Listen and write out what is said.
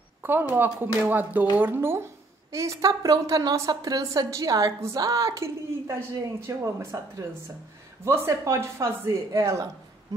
Coloco o meu adorno e está pronta a nossa trança de arcos. Ah, que linda, gente! Eu amo essa trança. Você pode fazer ela